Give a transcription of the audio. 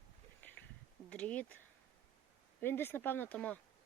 Дріт. Він десь, напевно, тому.